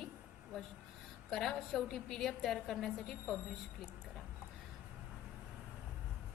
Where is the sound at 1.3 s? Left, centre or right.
Centre.